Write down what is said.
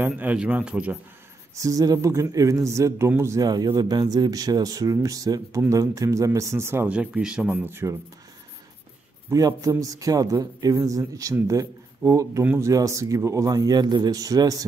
Ben Ercüment Hoca. Sizlere bugün evinizde domuz yağı ya da benzeri bir şeyler sürülmüşse bunların temizlenmesini sağlayacak bir işlem anlatıyorum. Bu yaptığımız kağıdı evinizin içinde o domuz yağısı gibi olan yerlere sürerseniz